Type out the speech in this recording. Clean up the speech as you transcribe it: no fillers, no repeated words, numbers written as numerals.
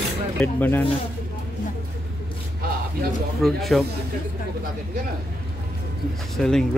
Red banana. Fruit shop selling.